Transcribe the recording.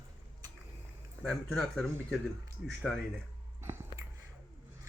Ben bütün haklarımı bitirdim. 3 taneyle.